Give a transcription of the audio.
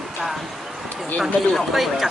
การเดี๋ยวตอนนี้เราก็จัด